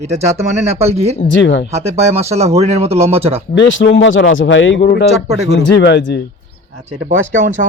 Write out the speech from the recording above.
এটা জাতে মানে নেপাল গির। জি ভাই। হাতে পায়ে মাশাআল্লাহ হরিণের মতো লম্বা চড়া। বেশ লম্বা চড়া আছে ভাই এই গরুটা। চটপটে গরু। জি ভাই জি। আচ্ছা, এটা বয়স কেমন?